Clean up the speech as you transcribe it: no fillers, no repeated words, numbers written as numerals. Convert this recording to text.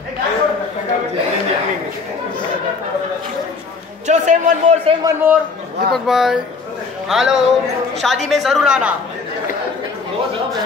चलो same one more, same one more. Deepak भाई। Hello, शादी में जरूर आना।